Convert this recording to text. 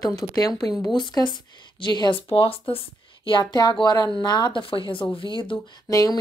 Tanto tempo em buscas de respostas e até agora nada foi resolvido, nenhuma.